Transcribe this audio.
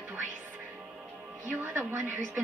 Voice. You are the one who's been.